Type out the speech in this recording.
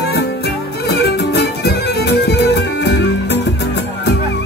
(no speech)